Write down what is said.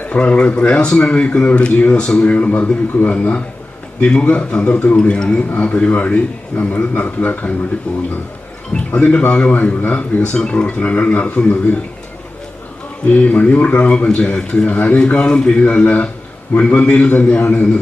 പ്രയാസമനുഭവിക്കുന്നവരുടെ ജീവിത സൗകര്യങ്ങളും വർദ്ധിപ്പിക്കുക എന്ന ദ്വിമുഖ തന്ത്രത്തിലൂടെയാണ് ആ പരിപാടി നമ്മൾ നടപ്പിലാക്കാൻ വേണ്ടി പോകുന്നത്. അതിന്റെ ഭാഗമായുള്ള വികസന പ്രവർത്തനങ്ങൾ നടത്തുന്നതിൽ ഈ മണിയൂർ ഗ്രാമപഞ്ചായത്ത് ആരേക്കാളും പിന്നിലല്ല, മുൻപന്തിയിൽ തന്നെയാണ് എന്ന്.